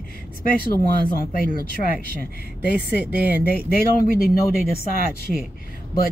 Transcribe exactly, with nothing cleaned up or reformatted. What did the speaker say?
Especially the ones on Fatal Attraction. They sit there and they, they don't really know they the side chick. But